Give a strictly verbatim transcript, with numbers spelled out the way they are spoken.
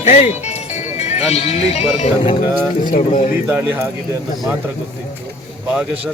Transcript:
ನಾನು ಇಲ್ಲಿಗೆ ಬರೋ ತನಕ ಹುಲಿ ದಾಳಿ ಆಗಿದೆ ಅನ್ನೋದು ಮಾತ್ರ ಗೊತ್ತಿತ್ತು. ಭಾಗಶಃ.